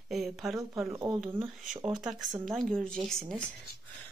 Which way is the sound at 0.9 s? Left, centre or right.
Right.